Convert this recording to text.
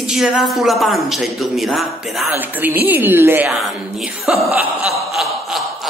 Girerà sulla pancia e dormirà per altri 1000 anni.